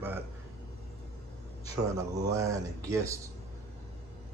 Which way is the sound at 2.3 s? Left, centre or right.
Centre.